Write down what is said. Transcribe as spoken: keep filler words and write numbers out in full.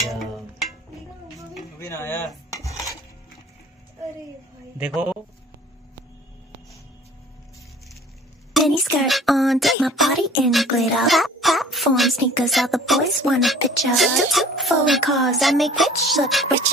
अभी ना आया। अरे भाई देखो। Mini skirt on, dip my body in glitter. Plat- platform sneakers, all the boys want a picture. Two, two foreign cars, I make rich look richer.